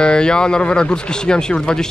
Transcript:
Ja na rowerach górskich ścigam się już 20